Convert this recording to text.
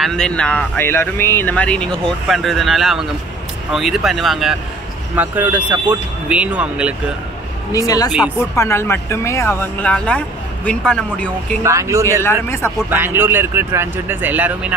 And then நான் எல்லாருமே இந்த மாதிரி நீங்கள் ஹோட் பண்ணுறதுனால அவங்க இது பண்ணுவாங்க. மக்களோட சப்போர்ட் வேணும் அவங்களுக்கு. நீங்க எல்லாம் சப்போர்ட் பண்ணால் மட்டுமே அவங்களால வின் பண்ண முடியும். ஓகேங்களா? பெங்களூர்ல எல்லாருமே சப்போர்ட் பெங்களூர்ல இருக்கிற டிரான்ஸ்ஜெண்டர்ஸ் எல்லாருமே.